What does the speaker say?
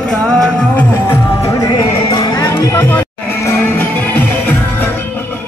मैं उनको।